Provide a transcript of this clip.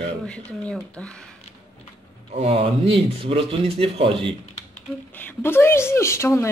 Chyba się tym nie uda. O, nic, po prostu nic nie wchodzi. Bo to jest zniszczone.